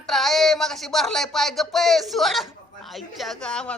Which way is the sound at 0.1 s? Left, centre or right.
Centre.